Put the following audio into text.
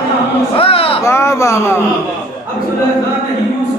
वाह वाह वाह। अब जुलेखा नहीं।